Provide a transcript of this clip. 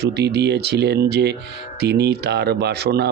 প্রতিশ্রুতি দিয়েছিলেন যে তিনি তার বাসনা।